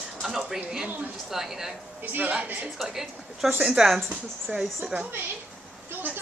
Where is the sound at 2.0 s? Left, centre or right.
Right.